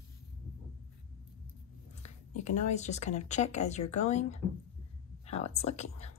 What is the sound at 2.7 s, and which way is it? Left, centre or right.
Speech, centre.